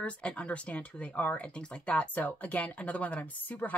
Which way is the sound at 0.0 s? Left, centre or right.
Left.